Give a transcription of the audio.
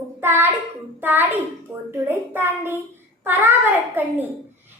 கூத்தாடி கூத்தாடி போட்டுடை தாண்டி பராபரக்கண்ணி.